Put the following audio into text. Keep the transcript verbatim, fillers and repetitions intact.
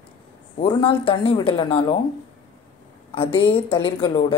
ஒரு நாள் தண்ணி விடலைனாலும் அதே தளிர்களோட.